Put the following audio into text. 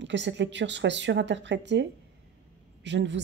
Que cette lecture soit surinterprétée, je ne vous